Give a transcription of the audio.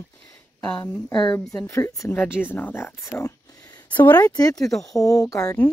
herbs and fruits and veggies and all that. So what I did through the whole garden